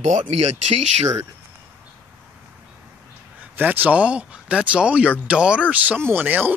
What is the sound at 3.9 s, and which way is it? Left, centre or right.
Speech, right.